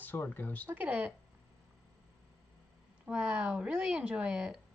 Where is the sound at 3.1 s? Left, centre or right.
Centre.